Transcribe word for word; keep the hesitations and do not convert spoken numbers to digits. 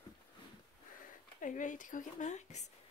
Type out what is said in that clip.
Are you ready to go get Max?